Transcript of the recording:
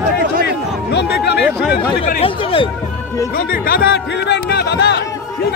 নন্দীগ্রামের শুভেন্দু অধিকারী। নন্দী দাদা ঠেলবেন না দাদা।